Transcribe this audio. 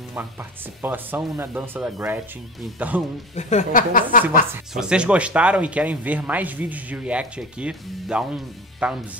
Uma participação na dança da Gretchen. Então, se vocês gostaram e querem ver mais vídeos de React aqui, dá um thumbs